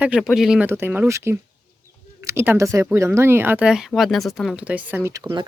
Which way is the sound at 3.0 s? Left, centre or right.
Right.